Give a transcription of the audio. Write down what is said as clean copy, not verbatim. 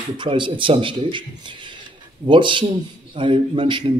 The prize at some stage. Watson, I mentioned him.